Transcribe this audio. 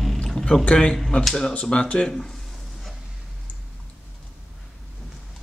Okay, I'd say that's about it.